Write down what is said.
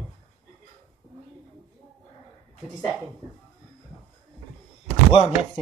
50 seconds. Worm hits.